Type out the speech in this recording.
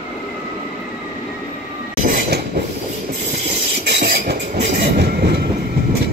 (no speech)